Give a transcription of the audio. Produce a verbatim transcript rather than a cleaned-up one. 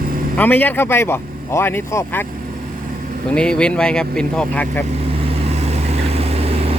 เอาไม่ยัดเข้าไปบ่อ๋อ อันนี้ท่อพัก ตรงนี้เว้นไว้ครับ เป็นท่อพักครับ